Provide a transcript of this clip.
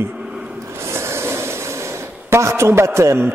Par ton baptême,